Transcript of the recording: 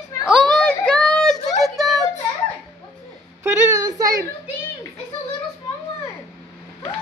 Oh my gosh, look at that. Put it on the side. It's a little small one.